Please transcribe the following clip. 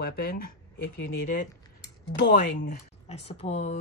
Weapon if you need it. Boing! I suppose.